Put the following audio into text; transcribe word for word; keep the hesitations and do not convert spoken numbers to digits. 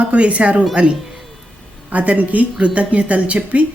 వేశారు అని. అతనికి కృతజ్ఞతలు చెప్పి.